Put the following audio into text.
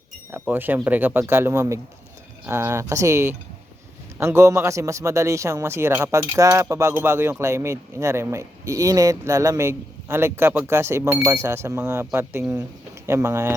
Tapos syempre kapag ka lumamig, kasi ang goma kasi mas madali siyang masira kapag ka pabago-bago yung climate. Kunyari, may iinit, lalamig. Unlike kapag ka sa ibang bansa, sa mga parting, yan, mga